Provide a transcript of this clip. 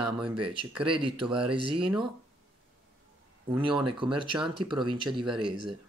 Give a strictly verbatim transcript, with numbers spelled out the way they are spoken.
Invece Credito Varesino, Unione Commercianti, Provincia di Varese.